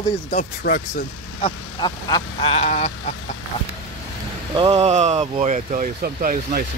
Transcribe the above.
These dump trucks and oh boy, I tell you, sometimes it's nice to